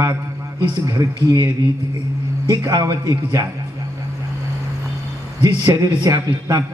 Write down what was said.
इस घर की ये रीत है, एक आवत एक जात। जिस शरीर से आप इतना।